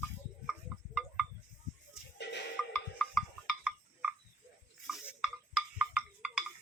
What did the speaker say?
(no speech)